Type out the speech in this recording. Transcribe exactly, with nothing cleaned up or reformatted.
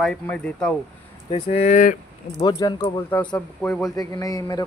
Pipe मैं देता हूँ। जैसे बहुत जन को बोलता हूँ, सब कोई बोलते कि नहीं मेरे।